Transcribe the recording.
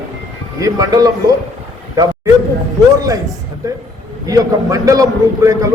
ఈ మండలంలో రేపు 4 లైన్స్ అంటే ఈ యొక్క మండలం రూపురేఖలు.